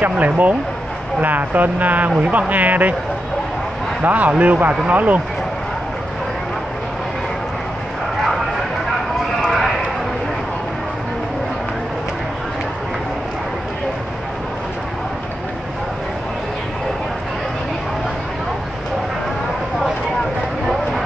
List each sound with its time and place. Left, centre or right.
0.0 s speech: right
4.0 s speech: right